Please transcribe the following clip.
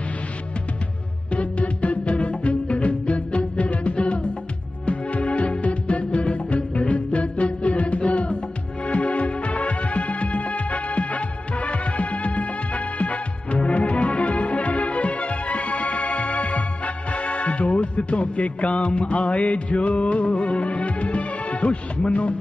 दोस्तों के काम आए जो दुश्मनों।